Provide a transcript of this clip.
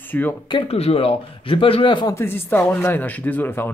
Sur quelques jeux. Alors, j'ai pas joué à Phantasy Star Online, hein, je suis désolé, enfin.